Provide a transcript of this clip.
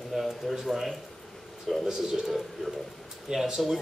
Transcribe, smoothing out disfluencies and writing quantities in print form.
And there's Ryan. So this is just a earbud. Yeah, so we've